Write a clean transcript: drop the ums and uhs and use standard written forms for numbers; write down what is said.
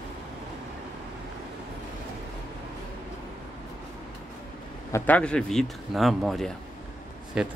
А также вид на море. С этого.